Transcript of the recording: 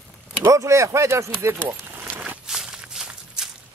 捞出来，换点水再煮。